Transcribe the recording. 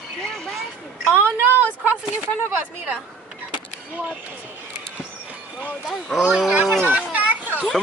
Oh no, it's crossing in front of us, Mira. What? Oh.